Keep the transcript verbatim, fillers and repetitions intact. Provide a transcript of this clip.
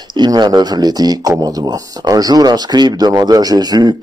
Il met en œuvre les dix commandements. Un jour, un scribe demanda à Jésus.